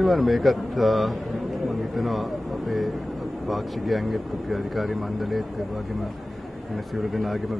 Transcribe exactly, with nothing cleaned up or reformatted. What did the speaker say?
මේකත් මම හිතනවා අපේ පාක්ෂිකයන්ගේත් වෘත්තීය අධිකාරී මණ්ඩලයේත් ඒ වගේම ඉන්න සියලු දෙනාගේම.